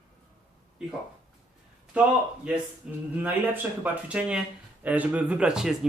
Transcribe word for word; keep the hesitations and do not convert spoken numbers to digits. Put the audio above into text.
I hop. To jest najlepsze chyba ćwiczenie, e, żeby wybrać się z nim.